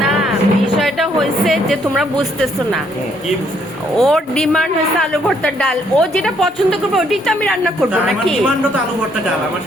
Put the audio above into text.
না, বিষয়টা হয়েছে যে তোমরা বুঝতেছো না। কি বুঝতেছি? ওর ডিমান্ড হয়েছে আলু ভর্তার ডাল। ও যেটা পছন্দ করবে ওটাই তো আমি রান্না করবো নাকি? ডিমান্ড তো আলু ভর্তা ডাল আমার।